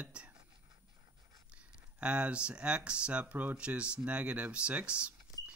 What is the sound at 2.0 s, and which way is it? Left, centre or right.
Speech, centre.